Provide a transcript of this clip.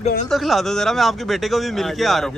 Donald तो खिला दो जरा, मैं आपके बेटे को भी मिल के आ रहा हूँ।